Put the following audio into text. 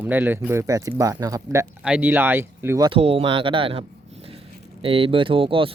ผมได้เลยเบอร์ 80 บาทนะครับ ID Line หรือว่าโทรมาก็ได้นะครับ เบอร์โทรก็